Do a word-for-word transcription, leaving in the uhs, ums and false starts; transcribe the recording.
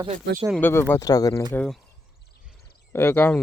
પછી ને બે બે પાથરા કરી નાખ્યા. એક આમ.